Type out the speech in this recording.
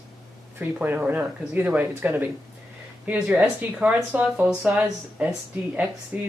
3.0 or not, because either way, it's going to be. Here's your SD card slot, full size, SDXC